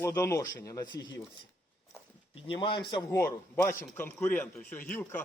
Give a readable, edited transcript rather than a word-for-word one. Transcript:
Плодоношення на цій гілці. Піднімаємося вгору, бачимо конкуренту, все, гілка.